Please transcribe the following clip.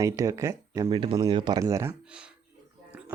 ഐറ്റമൊക്കെ ഞാൻ വീണ്ടും വന്ന് നിങ്ങൾക്ക് പറഞ്ഞു തരാം.